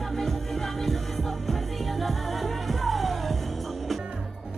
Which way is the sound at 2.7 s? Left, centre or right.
Centre.